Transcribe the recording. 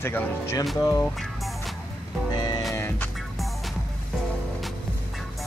Take on this Jimbo, and.